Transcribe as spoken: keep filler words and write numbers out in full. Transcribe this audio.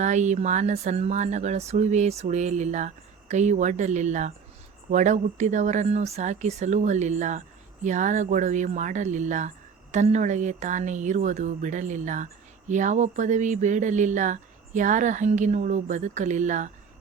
ಮಾನ ಸನ್ಮಾನಗಳ ಸುಳಿವೇ ಸುಳಿಯಲಿಲ್ಲ, ಕೈ ಒಡ್ಡಲಿಲ್ಲ. ಒಡಹುಟ್ಟಿದವರನ್ನು ಸಾಕಿ ಸಲುಹಲಿಲ್ಲ, ಯಾರ ಗೊಡವೆ ಮಾಡಲಿಲ್ಲ, ತನ್ನೊಳಗೆ ತಾನೇ ಇರುವುದು ಬಿಡಲಿಲ್ಲ. ಯಾವ ಪದವಿ ಬೇಡಲಿಲ್ಲ, ಯಾರ ಹಂಗಿನೋಳು ಬದುಕಲಿಲ್ಲ.